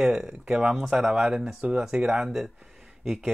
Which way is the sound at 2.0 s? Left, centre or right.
Centre.